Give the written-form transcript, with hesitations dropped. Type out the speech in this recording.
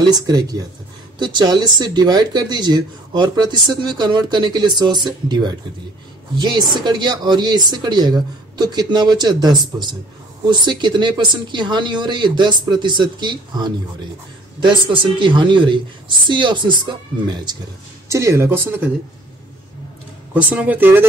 40 क्रय किया था, तो 40 से डिवाइड कर दीजिए और प्रतिशत में कन्वर्ट करने के लिए 100 से डिवाइड कर दीजिए। ये इससे कट गया और ये इससे कट जाएगा, तो कितना बचा 10%। उससे कितने परसेंट की हानि हो रही है, 10% की हानि हो रही है, 10% की हानि हो रही है। सी ऑप्शन इसका मैच करा। चलिए अगला क्वेश्चन देखा जाए। Question number 13।